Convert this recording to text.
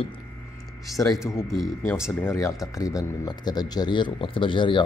اشتريته ب 170 ريال تقريبا من مكتبة جرير، ومكتبة جرير.